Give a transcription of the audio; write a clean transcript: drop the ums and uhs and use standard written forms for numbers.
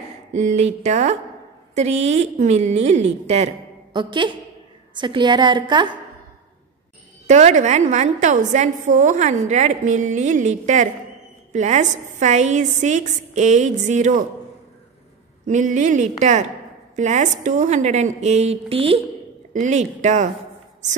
Litre, 3 millilitre. Okay, so கிளியராக இருக்கா? Third one, 1400 millilitre plus 5680 millilitre plus 280 litre.